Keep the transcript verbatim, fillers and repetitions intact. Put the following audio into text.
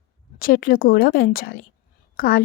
చెట్లు కూడా పెంచాలి.